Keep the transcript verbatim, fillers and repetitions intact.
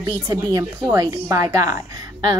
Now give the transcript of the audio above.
Be to be employed by God. Um,